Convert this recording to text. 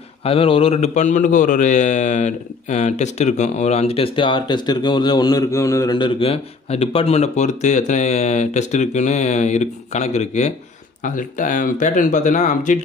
அது மாதிரி ஒரு ஒரு டிபார்ட்மெண்ட்டுக்கும் ஒரு ஒரு டெஸ்ட் இருக்கும். ஒரு 5 டெஸ்ட்டு 6 டெஸ்ட் இருக்கும். ஒரு இதில் 1 இருக்குது, ஒன்று 2 இருக்குது. அது டிபார்ட்மெண்ட்டை பொறுத்து எத்தனை டெஸ்ட் இருக்குதுன்னு கணக்கு இருக்குது. அது பேட்டர்ன் பார்த்தீங்கன்னா அப்ஜெக்டிவ்.